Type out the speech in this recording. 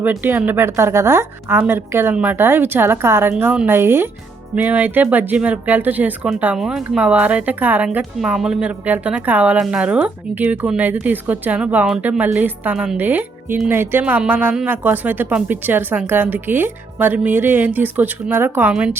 పెట్టి ఎండబెడతారు కదా, ఆ మిరపకాయలు అనమాట. ఇవి చాలా కారంగా ఉన్నాయి. మేమైతే బజ్జీ మిరపకాయలతో చేసుకుంటాము. ఇంక మా వారైతే కారంగా మామూలు మిరపకాయలతోనే కావాలన్నారు. ఇంక ఇవి కొన్ని అయితే తీసుకొచ్చాను, బాగుంటే మళ్ళీ ఇస్తానంది. ఇన్నైతే మా అమ్మ నాన్న నా కోసం అయితే పంపించారు సంక్రాంతికి. మరి మీరు ఏం తీసుకొచ్చుకున్నారో కామెంట్.